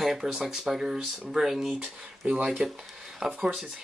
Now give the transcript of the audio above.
Clampers like spiders, very neat, really like it. Of course, his